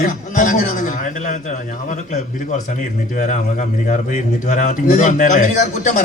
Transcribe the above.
എന്നാൽ അങ്ങനെയാണെങ്കിൽ ഞാൻ പറഞ്ഞ ക്ലബിൽ കുറച്ച് സമയം ഇരുന്നിട്ട് വരാം, നമ്മളെ കമ്പനിക്കാർ പോയി ഇരുന്നിട്ട് വരാൻ ഇങ്ങോട്ട് വന്നേല്ലേ. കമ്പനിക്കാർ കുറ്റം.